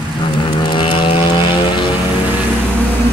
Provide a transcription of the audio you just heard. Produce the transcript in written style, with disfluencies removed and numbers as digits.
(no speech)